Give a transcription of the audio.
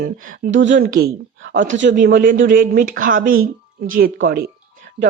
দুজনকেই। অথচ Bimalendu red meat খাবেই জেদ করে।